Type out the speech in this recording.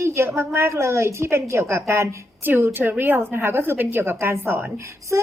เยอะมากๆเลยที่เป็นเกี่ยวกับการ tutorials นะคะ ก็คือเป็นเกี่ยวกับการสอนซึ่ง